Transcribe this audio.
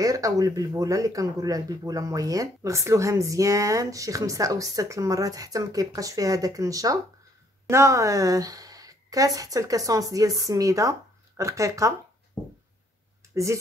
أو البلبوله اللي كنقولوا لها البلبوله moyenne، نغسلوها مزيان شي 5 أو 6 المرات حتى ما كيبقاش فيها داك النشا. هنا كاس حتى الكاس ونص ديال السميده رقيقه، زيت.